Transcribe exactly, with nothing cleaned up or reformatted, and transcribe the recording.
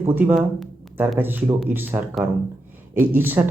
প্রতিভা তার কাছে ছিল ঈর্ষার কারণ। এই ঈর্ষাটা।